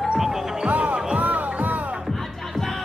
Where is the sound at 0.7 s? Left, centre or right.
Right.